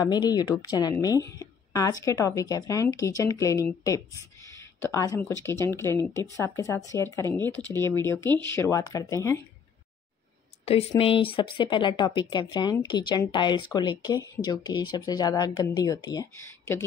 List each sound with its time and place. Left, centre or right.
0.0 s a woman's voice: centre
10.6 s a woman's voice: left